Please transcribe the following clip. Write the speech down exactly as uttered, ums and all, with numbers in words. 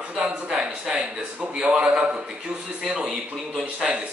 普段使いにしたいんですごく柔らかくって吸水性のいいプリントにしたいんです。